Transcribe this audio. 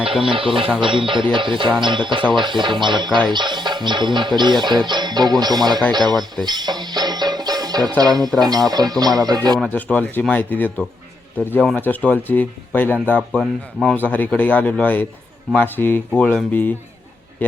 Comment करून सांगा, भीमथडी यात्रेचा आनंद कसा वाटतोय तुम्हाला, काय नेमकं भीमथडी यात्रेत बघून तुम्हाला काय काय वाटतंय. तर चला मित्रांनो, आपण तुम्हाला आता जेवणाच्या स्टॉलची माहिती देतो. तर जेवणाच्या स्टॉलची पहिल्यांदा आपण मांसाहारीकडे आलेलो आहेत. माशी, कोळंबी.